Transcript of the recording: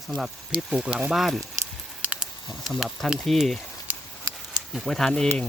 สำหรับที่ปลูกหลังบ้าน สำหรับท่านที่ ปลูกไว้ทานเอง